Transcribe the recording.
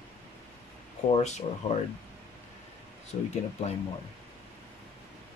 coarse or hard, so you can apply more.